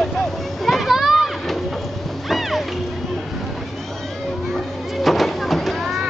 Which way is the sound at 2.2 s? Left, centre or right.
Centre.